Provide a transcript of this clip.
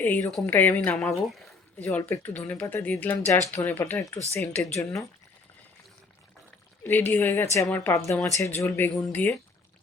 এইরকমটাই আমি নামাবো। এই যে অল্প একটু ধনেপাতা দিয়ে দিলাম, জাস্ট ধনেপাতা একটু সেন্টের জন্য। রেডি হয়ে গেছে আমার পাবদা মাছের ঝোল বেগুন দিয়ে।